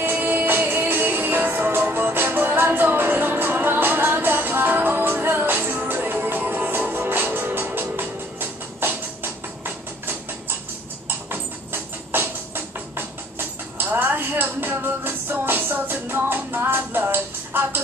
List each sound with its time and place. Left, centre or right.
0.0 s music: right